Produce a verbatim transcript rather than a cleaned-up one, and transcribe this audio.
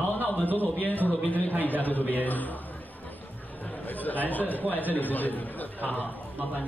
好，那我们左手边，左手边这边看一下，左手边，蓝色过来这里是不是？好好，麻烦。